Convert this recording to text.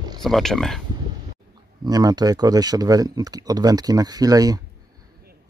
Zobaczymy. Nie ma to jak odejść od wędki na chwilę i